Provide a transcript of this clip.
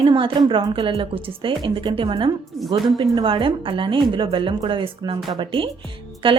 మాత్రం బ్రౌన్ కలర్లోకి వచ్చేస్తాయి, ఎందుకంటే మనం గోధుమ పిండిని వాడాం, అలానే ఇందులో బెల్లం కూడా వేసుకున్నాం కాబట్టి కలర్.